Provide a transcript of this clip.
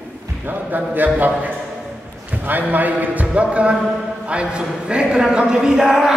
Ja, und dann der Block. Ein Mae Geri zum Lockern, ein zum Weg und dann kommt ihr wieder.